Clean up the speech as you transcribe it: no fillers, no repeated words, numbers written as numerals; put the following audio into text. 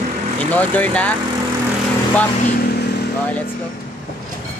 In order na Bumpy. Okay, let's go.